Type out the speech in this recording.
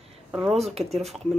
الروز وكديروا فوق من.